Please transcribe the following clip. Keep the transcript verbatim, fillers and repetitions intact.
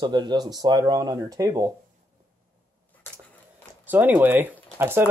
So that it doesn't slide around on your table. So anyway, I set